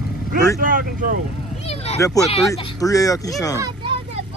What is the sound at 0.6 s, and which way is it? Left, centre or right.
Speech, right.